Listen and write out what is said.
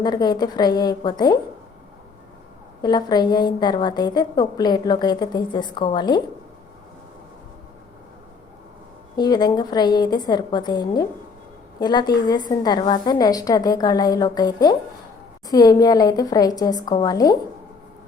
తొందరగా అయితే ఫ్రై అయిపోతాయి. ఇలా ఫ్రై అయిన తర్వాత అయితే ఒక ప్లేట్లోకి అయితే తీసేసుకోవాలి. ఈ విధంగా ఫ్రై అయితే సరిపోతాయండి. ఇలా తీసేసిన తర్వాత నెక్స్ట్ అదే కళాయిలోకి అయితే సేమియాలు అయితే ఫ్రై చేసుకోవాలి.